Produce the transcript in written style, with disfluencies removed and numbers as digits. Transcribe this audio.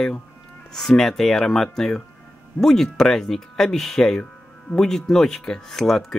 С мятой ароматною. Будет праздник, обещаю, будет ночка сладкою.